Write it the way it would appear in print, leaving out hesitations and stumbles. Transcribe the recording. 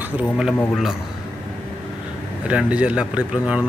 റൂമെല്ലാം മുകളിലാണ്. രണ്ട് ജല്ല അപ്പുറം ഇപ്പുറം കാണുന്ന.